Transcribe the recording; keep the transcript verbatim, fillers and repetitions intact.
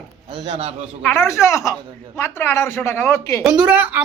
আচ্ছা যান, আঠারোশো। আঠারোশো, মাত্র আঠারোশো টাকা। ওকে বন্ধুরা।